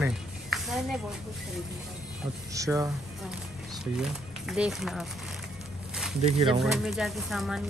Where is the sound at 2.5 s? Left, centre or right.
Centre.